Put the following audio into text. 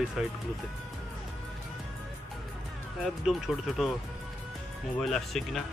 এই সাইটগুলোতে একদম ছোট ছোট মোবাইল আসছে কিনা।